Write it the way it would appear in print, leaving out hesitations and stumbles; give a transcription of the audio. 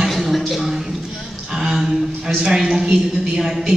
A long time. I was very lucky that the